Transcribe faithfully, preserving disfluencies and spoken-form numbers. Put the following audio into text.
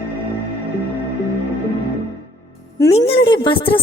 നിങ്ങളുടെ വസ്ത്ര.